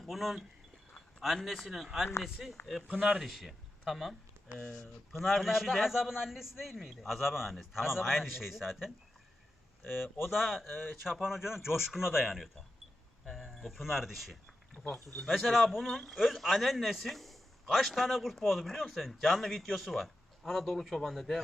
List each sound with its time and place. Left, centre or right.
0.0 s a man's voice: centre
1.7 s a man's voice: centre
2.9 s speech: right
3.2 s a man's voice: centre